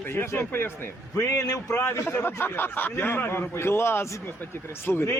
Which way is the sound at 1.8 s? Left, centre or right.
Left.